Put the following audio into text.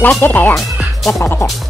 Lara security card. Security card.